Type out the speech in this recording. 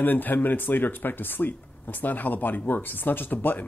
And then 10 minutes later expect to sleep. That's not how the body works. It's not just a button.